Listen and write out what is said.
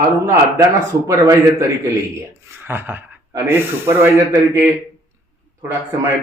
દારૂના અડ્ડાના સુપરવાઇઝર તરીકે લઈ ગયા અને એ સુપરવાઇઝર તરીકે થોડાક સમય.